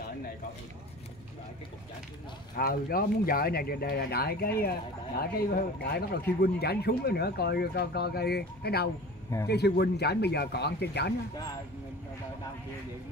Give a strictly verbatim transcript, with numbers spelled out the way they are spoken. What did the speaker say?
Này còn đợi cái cục chảnh xuống nữa. Ờ đó, muốn vợ này là đợi cái đợi cái đợi bắt đầu sư huynh chảnh xuống nữa coi coi coi cái cái đâu. Yeah. Cái sư huynh chảnh bây giờ còn trên chảnh á.